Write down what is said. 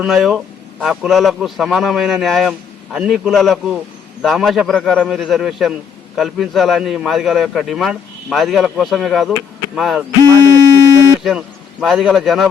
ఉన్నాయో ఆ కులాలకు సమానమైన న్యాయం, అన్ని కులాలకు దామాష ప్రకారమే రిజర్వేషన్ కల్పించాలని మాదిగల యొక్క డిమాండ్. మాదిగల కోసమే కాదు, మా డిమాండ్ రిజర్వేషన్ మాదిగల జనాభా.